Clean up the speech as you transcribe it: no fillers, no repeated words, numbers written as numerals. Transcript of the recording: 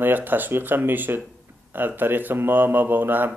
یک تشویق هم می‌شد از طریق ما با اونا هم.